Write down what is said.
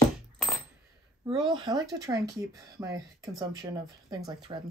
Rule, I like to try and keep my consumption of things like thread and